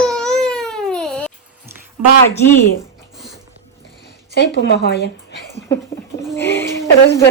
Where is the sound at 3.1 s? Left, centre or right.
Centre.